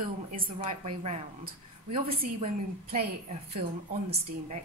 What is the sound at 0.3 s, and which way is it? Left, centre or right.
A woman's voice, right.